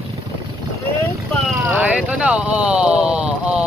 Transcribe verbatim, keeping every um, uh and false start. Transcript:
Ah, ito na, oh. Oh.